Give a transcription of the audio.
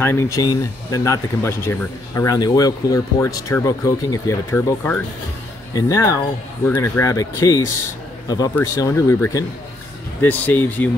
Timing chain, then not the combustion chamber, around the oil cooler ports, turbocoking if you have a turbo car. And now we're gonna grab a case of upper cylinder lubricant. This saves you